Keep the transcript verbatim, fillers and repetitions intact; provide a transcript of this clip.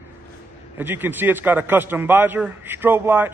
As you can see, it's got a custom visor, strobe light,